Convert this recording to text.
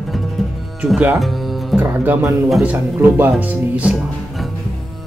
Juga keragaman warisan global seni Islam.